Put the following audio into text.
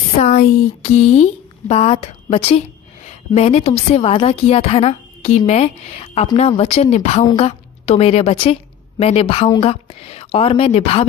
साईं की बात। बच्चे, मैंने तुमसे वादा किया था ना कि मैं अपना वचन निभाऊंगा, तो मेरे बच्चे मैं निभाऊंगा और मैं निभा।